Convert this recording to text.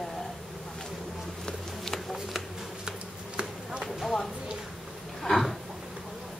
ฮะ